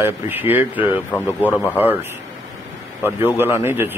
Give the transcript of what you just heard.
I appreciate from the core of my hearts, پر جو گلاں نہیں جچیاں۔